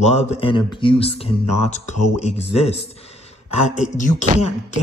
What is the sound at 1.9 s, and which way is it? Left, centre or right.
Speech, left.